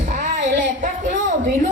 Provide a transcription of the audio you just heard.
Ai, lepak no, pilu.